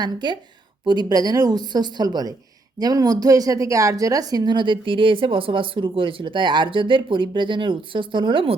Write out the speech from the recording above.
স্থানকে পরিব্রাজনের উৎসস্থল বলে। যেমন মধ্য এশিয়া থেকে আর্যরা সিন্ধু নদের তীরে এসে বসবাস শুরু করেছিল, তাই আর্যদের পরিব্রাজনের উৎসস্থল হলো।